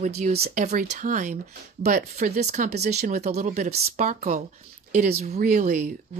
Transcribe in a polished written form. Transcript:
Would use every time, but for this composition with a little bit of sparkle, it is really,